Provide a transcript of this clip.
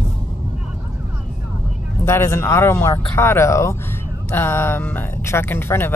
That is an Automercado truck in front of